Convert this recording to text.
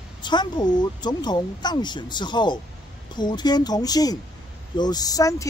川普总统当选之后，普天同庆，有3天。